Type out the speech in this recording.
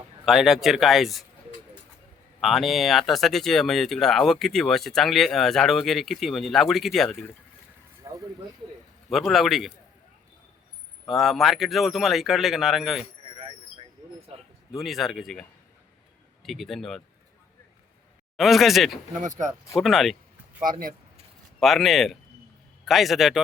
काळे डाग चिरका आहेच. आणि आता सध्याचे म्हणजे तिकडं आवक किती बुवा? अशी चांगली झाडं वगैरे किती, म्हणजे लागवडी किती आहे आता तिकडे? भरपूर लागवडी का? मार्केट जवळ तुम्हाला इकडले का नारायणगाव आहे? दोन्ही सारखंच आहे का? ठीक आहे, धन्यवाद. नमस्कार सेठ. नमस्कार. कुठून आले? पारनेर. पारनेर. काय सध्या?